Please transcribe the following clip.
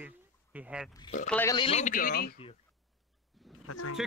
He had.